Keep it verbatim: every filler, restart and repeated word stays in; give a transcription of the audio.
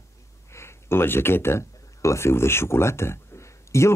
La jaqueta la feu de xocolata i el